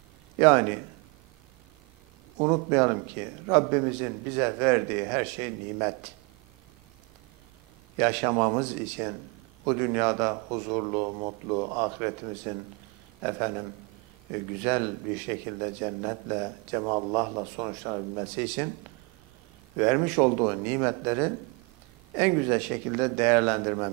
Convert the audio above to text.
Yani unutmayalım ki Rabbimizin bize verdiği her şey nimet. Yaşamamız için bu dünyada huzurlu, mutlu, ahiretimizin efendim güzel bir şekilde cennetle, cemallahla sonuçlanabilmesi için vermiş olduğu nimetleri en güzel şekilde değerlendirmemiz.